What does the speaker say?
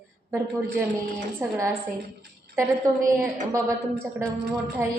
भरपूर जमीन सगळं असेल, तर तुम्ही बाबा तुमच्याकडं मोठा.